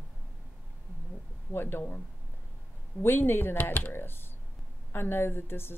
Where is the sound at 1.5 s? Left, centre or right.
Left.